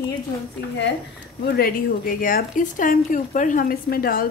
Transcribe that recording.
खीर जो सी है वो रेडी हो गई है। अब इस टाइम के ऊपर हम इसमें डाल